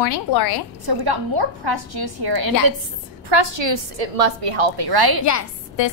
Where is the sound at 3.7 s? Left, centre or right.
Right.